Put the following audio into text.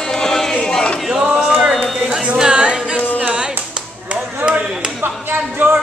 George! That's nice, that's nice. George, back yan, George!